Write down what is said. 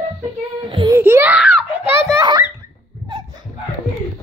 Ja!